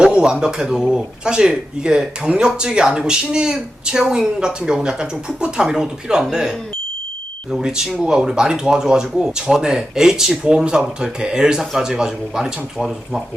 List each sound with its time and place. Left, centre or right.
0.0 s a man's voice: centre